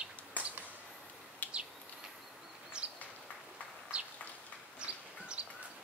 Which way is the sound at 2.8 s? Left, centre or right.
Right.